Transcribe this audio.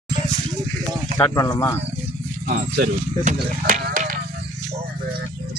Start பண்ணலாமா? ஆ சரி, okay.